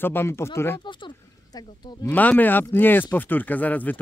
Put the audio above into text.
Co, mamy powtórę? No bo powtórkę tego to. Mamy, a nie jest powtórka, zaraz.